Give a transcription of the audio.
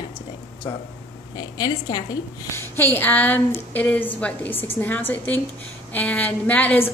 Today. What's up? Hey, and it's Kathy. Hey, it is, what, day 6 in the house, I think. And Matt is